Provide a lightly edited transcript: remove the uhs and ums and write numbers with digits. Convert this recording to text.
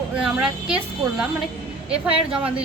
আমরা কেস করলাম, মানে এফআইআর জমা দিলাম।